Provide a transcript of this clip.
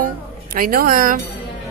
Ainhoa.